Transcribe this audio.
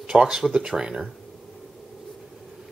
Talks with the trainer.